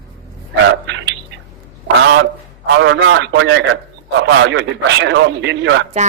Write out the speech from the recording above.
ครับ เอาแล้วเนาะ พ่อใหญ่ก็ฟ้าวอยู่ สิไปร่วมกินอยู่ จ้